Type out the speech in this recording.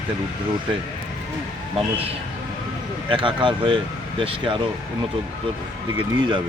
ঊর্ধ্বে উঠে মানুষ একাকার হয়ে দেশকে আরও উন্নত দিকে নিয়ে যাবে।